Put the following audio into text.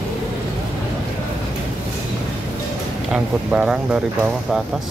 Angkut barang dari bawah ke atas.